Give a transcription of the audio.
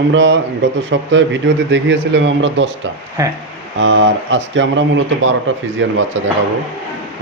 আমরা গত সপ্তাহে ভিডিওতে দেখিয়েছিলাম আমরা 10টা। হ্যাঁ। আর আজকে আমরা মূলত 12টা ফ্রিজিয়ান বাচ্চা দেখাবো।